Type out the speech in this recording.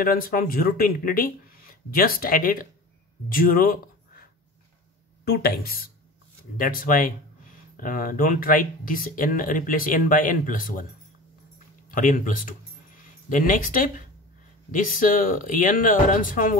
Runs from 0 to infinity, just added 0 two times. That's why don't write this n, replace n by n plus 1 or n plus 2. Then next step, this n runs from